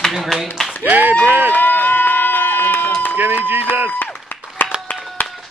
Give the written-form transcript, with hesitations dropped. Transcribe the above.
You've been great. Hey, Brett! Skinny Jesus!